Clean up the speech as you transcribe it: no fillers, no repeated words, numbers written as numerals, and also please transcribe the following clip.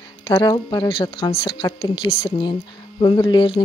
Таралып бара жатқан сырқаттың кесірінен өмірлерінің.